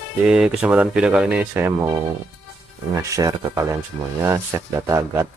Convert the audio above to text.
Di kesempatan video kali ini saya mau nge-share ke kalian semuanya save data guard.